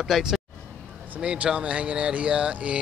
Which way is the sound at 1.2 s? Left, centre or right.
Right.